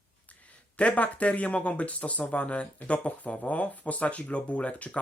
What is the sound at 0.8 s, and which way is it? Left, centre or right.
Speech, left.